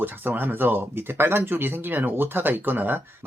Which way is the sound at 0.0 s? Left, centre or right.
Right.